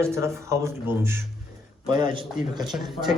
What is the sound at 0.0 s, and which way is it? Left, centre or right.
A man's voice, centre.